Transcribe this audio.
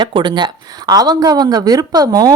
கொடுங்க. அவங்க அவங்க விருப்பமோ.